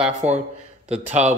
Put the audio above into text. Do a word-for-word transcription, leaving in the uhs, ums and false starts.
Platform. The tub.